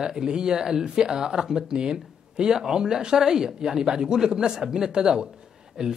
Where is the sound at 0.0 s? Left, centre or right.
Centre.